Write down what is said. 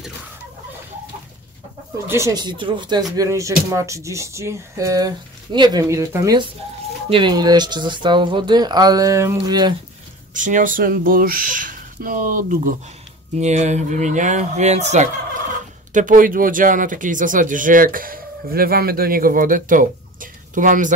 10 litrów, ten zbiorniczek ma 30. Nie wiem, ile tam jest. Nie wiem, ile jeszcze zostało wody, ale mówię, przyniosłem, bo już no długo nie wymieniałem, więc tak. Te poidło działa na takiej zasadzie, że jak wlewamy do niego wodę, to tu mamy